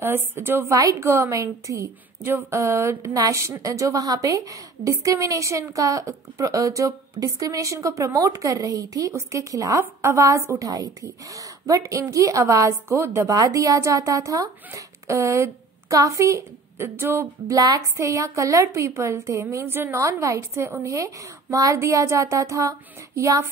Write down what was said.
जो white government थी, जो नेशनल, जो वहां पे डिस्क्रिमिनेशन को प्रमोट कर रही थी, उसके खिलाफ आवाज उठाई थी। बट इनकी आवाज को दबा दिया जाता था। काफी जो ब्लैक्स थे या कलर्ड पीपल थे, मीन्स जो नॉन वाइट्स थे, उन्हें मार दिया जाता था या।